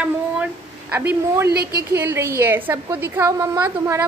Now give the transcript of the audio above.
मोर अभी मोर लेके खेल रही है। सबको दिखाओ मम्मा तुम्हारा।